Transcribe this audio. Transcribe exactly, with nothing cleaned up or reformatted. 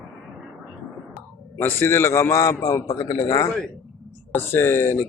Masjidul comma பக்கத்தில் தான் bus.